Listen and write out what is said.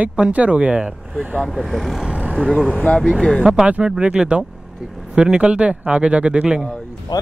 Puncture हो गया यार। तो एक काम करता हूँ, तेरे को रुकना भी के? हाँ 5 मिनट ब्रेक लेता हूँ, फिर निकलते हैं, आगे जाके देख लेंगे। और।